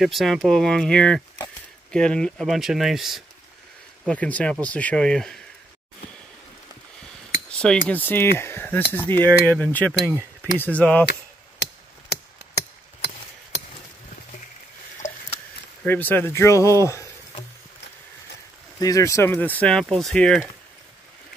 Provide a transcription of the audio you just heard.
Chip sample along here, getting a bunch of nice looking samples to show you. So you can see this is the area I've been chipping pieces off. Right beside the drill hole. These are some of the samples here.